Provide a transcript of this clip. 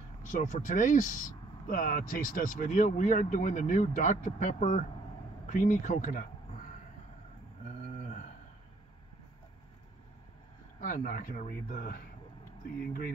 So for today's taste test video, we are doing the new Dr. Pepper Creamy Coconut. I'm not going to read the ingredients.